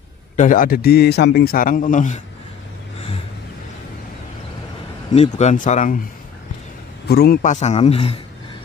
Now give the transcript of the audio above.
Udah ada di samping sarang teman-teman. Ini bukan sarang burung pasangan.